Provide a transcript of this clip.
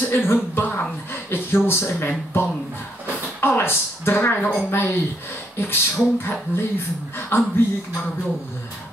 In hun baan, ik hield ze in mijn ban. Alles draaide om mij. Ik schonk het leven aan wie ik maar wilde.